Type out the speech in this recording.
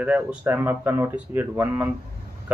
है, उस टाइम आपका notice period 1 month.